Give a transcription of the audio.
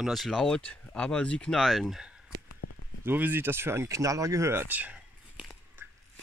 Besonders laut, aber sie knallen. So wie sich das für einen Knaller gehört.